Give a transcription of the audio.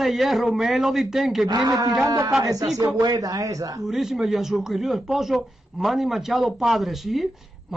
De hierro, Melody Ten, que viene tirando paquetico. Esa sí es buena, esa. Durísima. Y a su querido esposo, Manny Machado padre, ¿sí?